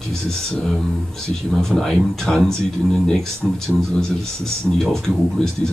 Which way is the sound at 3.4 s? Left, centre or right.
Centre.